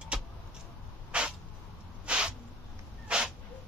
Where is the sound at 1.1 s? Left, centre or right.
Centre.